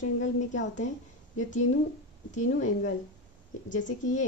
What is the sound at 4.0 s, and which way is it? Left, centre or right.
Speech, left.